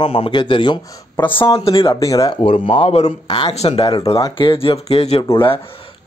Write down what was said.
நமக்கே தெரியும், பிரசாந்த் நீல் அப்படிங்கிற ஒரு மாபெரும் ஆக்ஷன் டைரக்டர் தான் கேஜிஎஃப், கேஜிஎஃப் 2ல.